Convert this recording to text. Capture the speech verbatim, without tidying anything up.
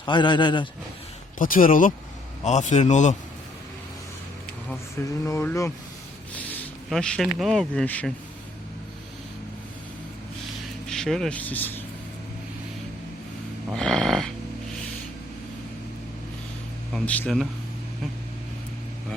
Hayır hayır hayır hayır. Pati ver oğlum. Aferin oğlum. Aferin oğlum. Lan sen ne yapıyorsun sen? Şerefsiz. Ah. Lan dişlerini. Hı.